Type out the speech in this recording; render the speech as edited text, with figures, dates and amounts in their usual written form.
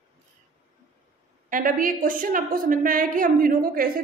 and अभी ये question आपको समझ में आया कि हम भीनों को कैसे